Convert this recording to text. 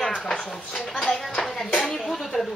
Vabbè, tanto poi Я не буду.